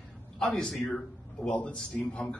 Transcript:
Obviously, you're a welded steampunk.